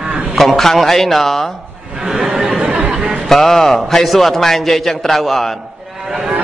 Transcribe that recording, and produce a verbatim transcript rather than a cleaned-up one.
កុំខឹងអីណបើហើយសួរអាត្មានិយាយចឹងត្រូវអត់?